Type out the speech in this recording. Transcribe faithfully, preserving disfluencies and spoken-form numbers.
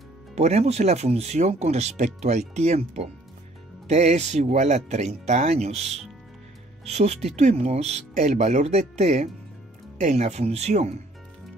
Ponemos la función con respecto al tiempo. T es igual a treinta años. Sustituimos el valor de t en la función.